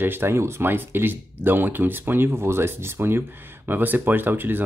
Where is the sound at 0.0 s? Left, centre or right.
Right.